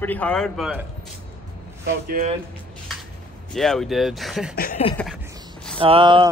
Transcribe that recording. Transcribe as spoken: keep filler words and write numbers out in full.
Pretty hard, but felt good. Yeah, we did. Um.